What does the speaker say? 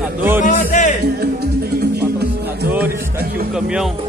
Patrocinadores, tá aqui o caminhão.